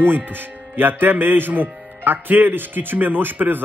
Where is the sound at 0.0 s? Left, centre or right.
Right.